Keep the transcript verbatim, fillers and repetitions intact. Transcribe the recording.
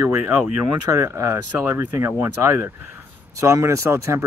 Your way out. You don't wanna try to uh, sell everything at once either. So I'm gonna sell ten percent.